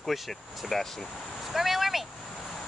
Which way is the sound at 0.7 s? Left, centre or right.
Centre.